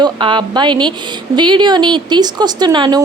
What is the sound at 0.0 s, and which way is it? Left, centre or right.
A woman's voice, centre.